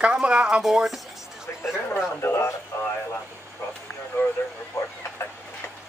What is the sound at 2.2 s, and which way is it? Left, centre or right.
Speech, left.